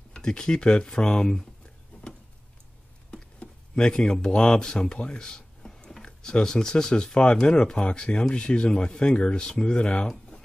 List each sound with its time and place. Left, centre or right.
0.1 s speech: centre
1.9 s a sound: left
3.1 s speech: centre
9.8 s speech: left